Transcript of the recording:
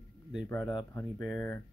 They brought up Honey Bear.